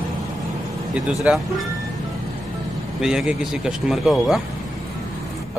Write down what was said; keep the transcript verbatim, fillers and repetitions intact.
ये दूसरा भैया के किसी कस्टमर का होगा।